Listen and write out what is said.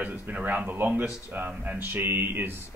That's been around the longest, and she is